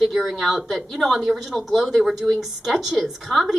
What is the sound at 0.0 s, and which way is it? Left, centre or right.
A woman's voice, centre.